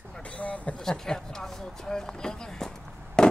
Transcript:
My problem, this cap's on a little tighter than the other.